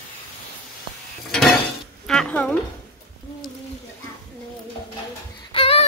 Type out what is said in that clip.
At home.